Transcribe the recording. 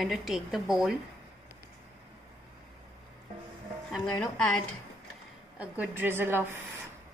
I'm going to take the bowl. I'm going to add a good drizzle of